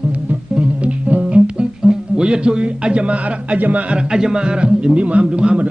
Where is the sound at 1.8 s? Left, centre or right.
Centre; by 3.9 s right.